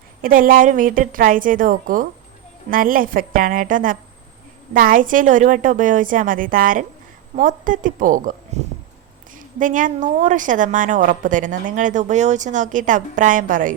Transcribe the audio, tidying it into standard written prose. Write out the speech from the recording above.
ഇതെല്ലാവരും വീട്ടിൽ ട്രൈ ചെയ്ത് നോക്കൂ, നല്ല എഫക്റ്റാണ് കേട്ടോ. ഇത് ആഴ്ചയിൽ ഒരു വട്ടം ഉപയോഗിച്ചാൽ മതി, താരൻ മൊത്തത്തിൽ പോകും. ഇത് ഞാൻ 100% ഉറപ്പ് തരുന്നു. നിങ്ങളിത് ഉപയോഗിച്ച് നോക്കിയിട്ട് അഭിപ്രായം പറയൂ.